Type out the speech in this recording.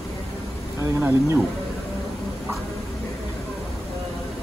അതിങ്ങനെ അലിഞ്ഞു പോകും.